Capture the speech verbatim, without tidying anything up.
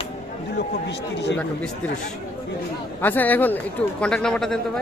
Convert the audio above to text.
দু লক্ষ বিশ তিরিশ। দুই লাখ বিশ তিরিশ। আচ্ছা, এখন একটু কন্ট্যাক্ট নাম্বারটা দেন তো ভাই।